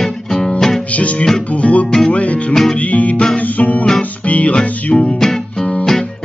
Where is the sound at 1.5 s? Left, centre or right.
Left.